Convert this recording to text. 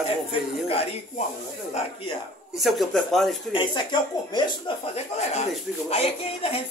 É feito com carinho e com amor. Tá aqui, ó. Isso é o que eu preparo, explica. Isso aqui é o começo da fazer coleiragem. Explica. Aí aqui ainda a gente